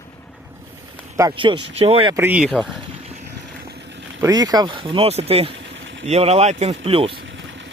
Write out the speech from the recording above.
Так, чого я приїхав? Приїхав вносити Євролайтинг Плюс.